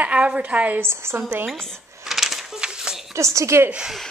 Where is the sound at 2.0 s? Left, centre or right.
Centre.